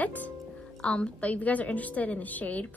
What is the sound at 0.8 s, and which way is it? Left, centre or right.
A woman's voice, left.